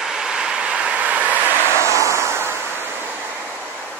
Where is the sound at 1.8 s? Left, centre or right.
Right.